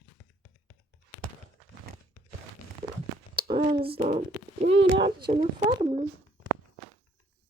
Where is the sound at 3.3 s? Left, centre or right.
Centre.